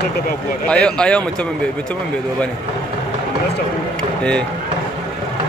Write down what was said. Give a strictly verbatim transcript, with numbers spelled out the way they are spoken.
A yau mutumin bai mutumin bai zo bane. Eh.